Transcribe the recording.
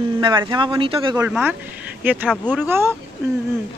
Me parece más bonito que Colmar y Estrasburgo.